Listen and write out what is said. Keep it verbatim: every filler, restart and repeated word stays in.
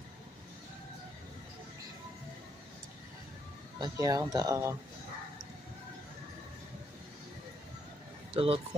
But yeah, the, uh, the little